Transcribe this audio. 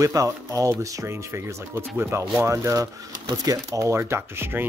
Whip out all the Strange figures. Like, let's whip out Wanda. Let's get all our Doctor Strange.